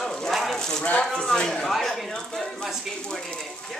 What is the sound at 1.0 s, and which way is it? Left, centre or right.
Speech, centre.